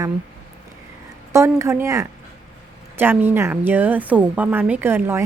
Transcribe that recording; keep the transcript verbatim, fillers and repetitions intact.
ม ต้นเขาเนี่ย จะมีหนามเยอะสูงประมาณไม่เกิน